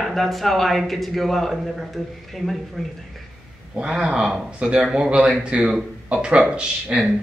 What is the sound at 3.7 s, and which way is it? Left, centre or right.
Speech, right.